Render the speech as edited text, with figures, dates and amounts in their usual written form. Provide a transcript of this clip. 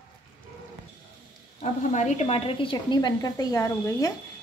अब हमारी टमाटर की चटनी बनकर तैयार हो गई है।